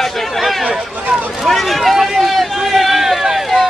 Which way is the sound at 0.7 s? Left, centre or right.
Right.